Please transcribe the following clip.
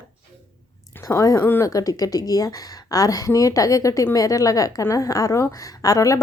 ᱦᱚᱸᱜᱼᱚᱭ ᱩᱱᱟᱹᱜ ᱠᱟᱹᱴᱤᱡ ᱠᱟᱹᱴᱤᱡ ᱜᱮᱭᱟ᱾ ᱟᱨ ᱱᱤᱭᱟᱹᱴᱟᱜ ᱜᱮ ᱠᱟᱹᱴᱤᱡ ᱢᱮᱫ ᱨᱮ ᱞᱟᱜᱟᱜ ᱠᱟᱱᱟ᱾ ᱟᱨᱚ ᱞᱮ᱾